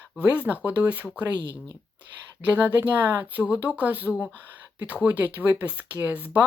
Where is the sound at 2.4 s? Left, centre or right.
Right.